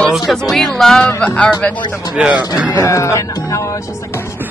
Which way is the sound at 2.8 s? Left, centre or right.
Left.